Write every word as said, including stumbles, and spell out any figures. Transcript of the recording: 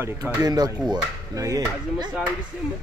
Tugenda kuwa. Naye. Azimusangisemu.